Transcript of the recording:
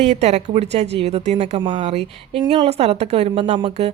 ഈ തിരക്ക് പിടിച്ച ജീവിതത്തിൽ നിന്നൊക്കെ മാറി ഇങ്ങനെയുള്ള സ്ഥലത്തൊക്കെ വരുമ്പോൾ നമുക്ക്